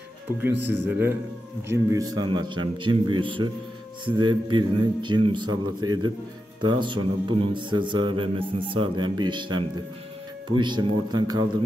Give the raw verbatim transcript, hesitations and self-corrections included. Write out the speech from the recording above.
Bugün sizlere cin büyüsünü anlatacağım. Cin büyüsü size birini cin musallatı edip daha sonra bunun size zarar vermesini sağlayan bir işlemdir. Bu işlemi ortadan kaldırmak